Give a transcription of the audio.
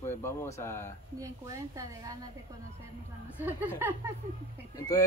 Pues vamos a... Ni en cuenta de ganas de conocernos a nosotros. Entonces.